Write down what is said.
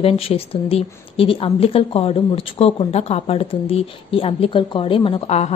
Prevent చేస్తుంది. ఇది umbilical card ముడుచుకోకుండా కాపాడుతుంది. ఈ అంబ్లికల్ కార్డే మనకు ఆహారం.